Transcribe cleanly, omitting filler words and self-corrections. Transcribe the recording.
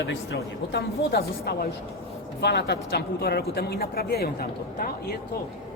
Lewej stronie, bo tam woda została już 2 lata, czy tam półtora roku temu i naprawiają tam to. To.